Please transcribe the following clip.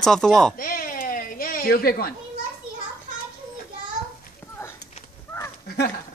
It's off the wall. There, yay. Do a big one. Hey, Lexi, how high can we go?